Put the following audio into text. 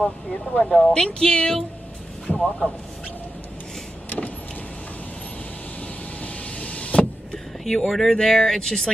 See you at the window. Thank you. You're welcome. You order there, it's just